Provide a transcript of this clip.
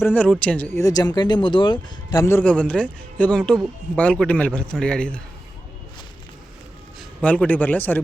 Route change. ಇದು ಜಮಖಂಡಿ, ಮುಧೋಳ್, ರಾಮದುರ್ಗ ಬಂದರೆ ಇದು ಬಂದ್ಬಿಟ್ಟು ಬಾಗಲಕೋಟೆ ಮೇಲೆ ಬರುತ್ತೆ ನೋಡಿ ಗಾಡಿ. ಇದು ಬಾಗಲಕೋಟೆ ಬರಲ್ಲ, ಸಾರಿ.